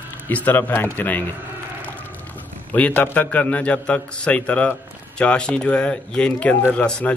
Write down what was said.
इस तरह फेंकते रहेंगे और ये तब तक करना है जब तक सही तरह चाशनी जो है ये इनके अंदर रस ना।